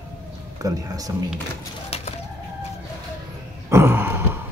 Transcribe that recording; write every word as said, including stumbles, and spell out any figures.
Kaliasem ini.